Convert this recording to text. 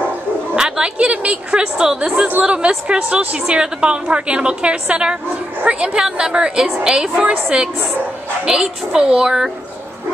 I'd like you to meet Crystal. This is little Miss Crystal. She's here at the Baldwin Park Animal Care Center. Her impound number is A4684.